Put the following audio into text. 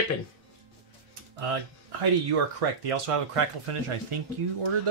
Heidi, you are correct. They also have a crackle finish. I think you ordered